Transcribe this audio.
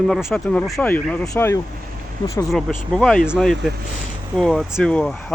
Нарушати нарушаю, нарушаю. Ну що зробиш? Буває, знаєте, о, цього.